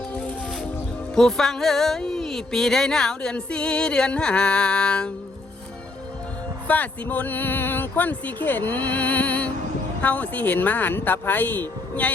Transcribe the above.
ผู้ฟังเอ้ย ปีใดหนาวเดือน 4 เดือน 5 ฟ้าสิมนควันสิเข็น เฮาสิเห็นมหันตภัยใหญ่